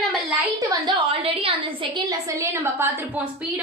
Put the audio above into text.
நம்ம லைட் வந்து ஆல்ரெடி அந்த செகண்ட் லெசன்லயே நம்ம பார்த்திருப்போம். ஸ்பீட்.